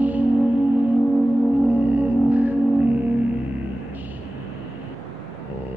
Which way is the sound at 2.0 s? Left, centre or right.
Right.